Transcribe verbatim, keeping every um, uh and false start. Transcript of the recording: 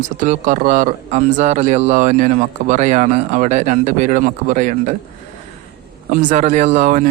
ഹംസത്തുൽ ഖറാർ ഹംസ റലി അള്ളാഹുവിന്റെ മക്ബറയാണ്. അവിടെ രണ്ട് പേരുടെ മക്ബറയുണ്ട്. ഹംസ റലി അള്ളാഹുവിന്.